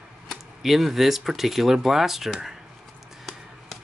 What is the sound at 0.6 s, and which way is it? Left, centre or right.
Speech, centre.